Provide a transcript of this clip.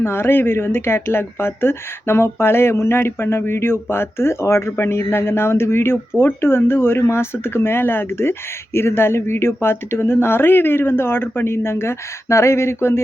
நிறைய பேர் வந்து கேட்டலாக் பார்த்து நம்ம பழைய முன்னாடி பண்ண வீடியோ பார்த்து ஆர்டர் பண்ணியிருந்தாங்க. நான் வந்து வீடியோ போட்டு வந்து ஒரு மாதத்துக்கு மேலே ஆகுது. இருந்தாலும் வீடியோ பார்த்துட்டு வந்து நிறைய பேர் வந்து ஆர்டர் பண்ணியிருந்தாங்க. நிறைய பேருக்கு வந்து.